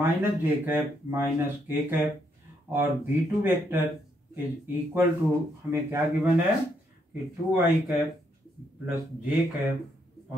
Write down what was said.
Minus j cap minus k cap. और v2 vector is equal to हमें क्या given है कि 2i cap plus j cap.